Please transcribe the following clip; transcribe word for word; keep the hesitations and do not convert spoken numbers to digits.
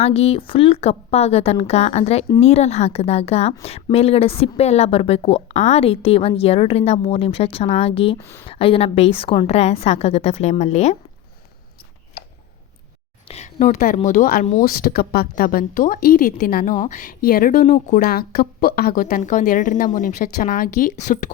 Full ಕಪ್ಪಾಗೋ ತನಕ, ಅಂದರೆ ನೀರಲ್ಲಿ ಹಾಕಿದಾಗ ಮೇಲ್ಗಡೆ ಸಿಪ್ಪೆ ಎಲ್ಲ ಬರಬೇಕು, ಆ ರೀತಿ ಒಂದು ಎರಡರಿಂದ ಮೂರು ನಿಮಿಷ ಚೆನ್ನಾಗಿ ಇದನ್ನು ಬೇಯಿಸ್ಕೊಂಡ್ರೆ ಸಾಕಾಗುತ್ತೆ ಫ್ಲೇಮಲ್ಲಿ. ನೋಡ್ತಾ ಇರ್ಬೋದು, ಆಲ್ಮೋಸ್ಟ್ ಕಪ್ಪಾಗ್ತಾ ಬಂತು. ಈ ರೀತಿ ನಾನು ಎರಡೂ ಕೂಡ ಕಪ್ಪು ಆಗೋ ತನಕ ಒಂದು ಎರಡರಿಂದ ಮೂರು ನಿಮಿಷ ಚೆನ್ನಾಗಿ ಸುಟ್ಕೊ.